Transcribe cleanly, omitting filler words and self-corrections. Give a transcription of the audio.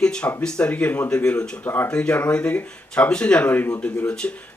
26 তারিখের মধ্যে বেরোচ্ছে, অর্থাৎ 8ই জানুয়ারি থেকে 26শে জানুয়ারির মধ্যে বেরোচ্ছে।